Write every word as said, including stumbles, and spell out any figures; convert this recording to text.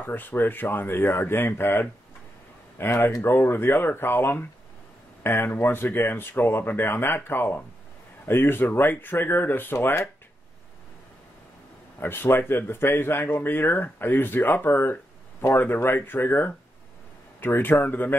Switch on the uh, gamepad, and I can go over to the other column and once again scroll up and down that column. I use the right trigger to select. I've selected the phase angle meter. I use the upper part of the right trigger to return to the menu.